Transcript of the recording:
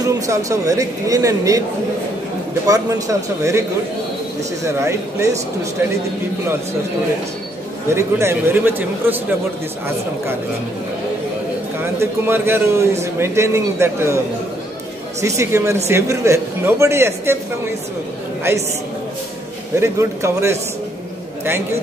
Rooms also very clean and neat. Departments also very good. This is a right place to study the people also, students. Very good. I am very much impressed about this Ashram College. Kanti Kumar Garu is maintaining that CC cameras everywhere. Nobody escapes from his eyes. Very good coverage. Thank you.